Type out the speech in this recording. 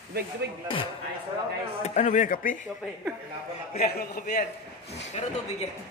Tubig, tubig. Ano ba yan, kape? Kape. Meron kape yan. Pero tubig yan.